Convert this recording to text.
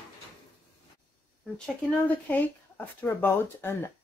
I'm checking on the cake after about an